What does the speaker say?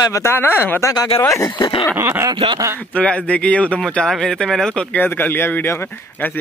बता ना, बता कहाँ करवाए। तो गाइस देखिए ये उधम मचा रहा है मेरे से, मैंने उसको कैद कर लिया वीडियो में। गाइस।